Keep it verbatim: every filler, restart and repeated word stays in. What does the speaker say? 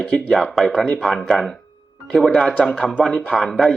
คิดอยากไปพระนิพพานกัน เทวดาจำคำว่านิพพานได้